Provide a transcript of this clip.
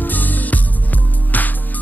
(no speech)